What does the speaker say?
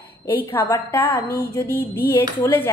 এই খাবারটা আমি যদি দিয়ে চলে যাই।